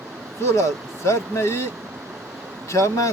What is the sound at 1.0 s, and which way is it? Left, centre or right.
Speech, left.